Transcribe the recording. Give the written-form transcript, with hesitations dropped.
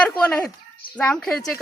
कोण आहेत जामखेडचे?